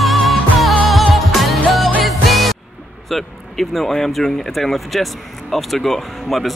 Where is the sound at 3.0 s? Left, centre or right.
Centre.